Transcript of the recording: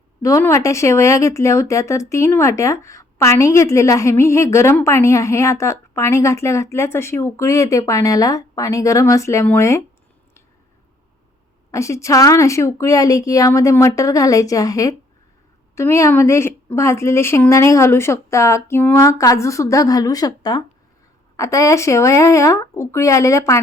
2 वाट्या शेवया घेतल्या होत्या तर 3 वाट्या पाणी घेतलेलं आहे मी. हे गरम पाणी आहे. आता पाणी घातल्या घातल्याच अशी उकळी येते पाण्याला, पाणी गरम असल्यामुळे. अशी छान अशी उकळी आली की यामध्ये मटर घालायचे आहेत. तुम्ही यामध्ये भाजलेले शेंगदाणे घालू शकता किंवा काजूसुद्धा घालू शकता. आता या शेवया या उकळी आलेल्या पाण्यात.